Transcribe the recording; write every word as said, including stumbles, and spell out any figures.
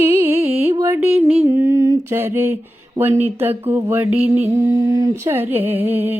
వడినించరే వనితకు వడినించరే.